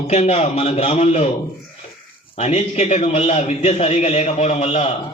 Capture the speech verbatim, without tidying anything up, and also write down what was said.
ముఖ్యంగా మన గ్రామంలో అన్ఎడ్యుకేటెడ్ వల్ల, విద్య సరిగా లేకపోవడం వల్ల.